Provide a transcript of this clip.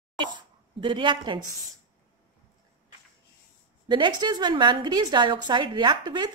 of the reactants. The next is when manganese dioxide react with